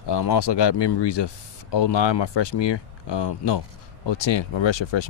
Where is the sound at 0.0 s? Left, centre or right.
Left.